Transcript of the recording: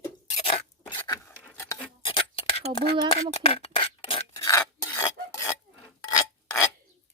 ข้าวเบื่อกับหมากพริก